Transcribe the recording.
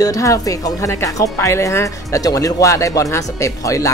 จอท่า fake ของทานากะเข้าไปเลยฮะแล้วจังหวะนี้เรียกว่าได้บอล5 step ถอยหลัง